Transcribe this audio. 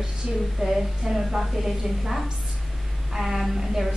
The tenement block they lived in collapsed, and there were